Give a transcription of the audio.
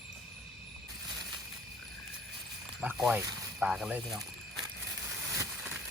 มาก้อยปลากันเลยพี่น้อง